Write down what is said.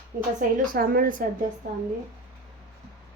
ఇంకా శైలు సామాన్లు సర్దేస్తుంది.